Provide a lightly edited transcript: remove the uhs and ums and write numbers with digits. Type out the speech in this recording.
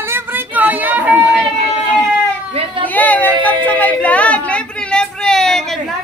Libre ko! Yay! Yeah, welcome to my vlog. Libre, libre. Kay vlog.